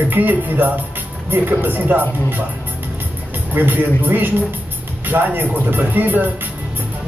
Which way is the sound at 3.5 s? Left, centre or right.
Right.